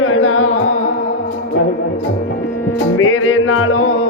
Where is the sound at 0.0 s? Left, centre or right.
Left.